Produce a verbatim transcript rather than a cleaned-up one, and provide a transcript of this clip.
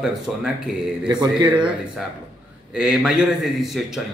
Persona que desee ¿De cualquier edad? Realizarlo. Eh, mayores de dieciocho años.